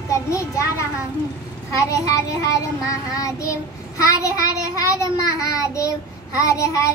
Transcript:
करने जा रहा हूँ। हर हर हर महादेव, हर हर हर महादेव, हर हर।